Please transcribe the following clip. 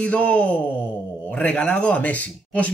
Sido regalado a Messi. Pues